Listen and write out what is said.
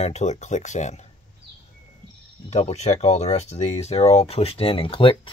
Until it clicks in. Double check all the rest of these. They're all pushed in and clicked.